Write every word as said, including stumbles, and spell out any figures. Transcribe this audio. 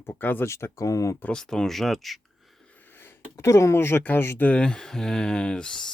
Pokazać taką prostą rzecz, którą może każdy e,